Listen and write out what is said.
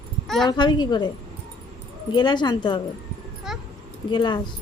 জল খাবি কি করে? গেলাস আনতে হবে, গেলাস।